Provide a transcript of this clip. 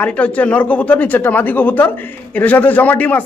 আর এটা হচ্ছে নর কবুতর, নিচেরটা মাদি কবুতর। এটার সাথে জমা ডিম আছে।